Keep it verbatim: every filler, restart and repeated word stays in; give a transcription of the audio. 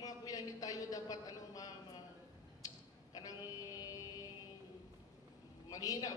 Mga kuya, hindi tayo dapat ano ma, ma kanang manghina.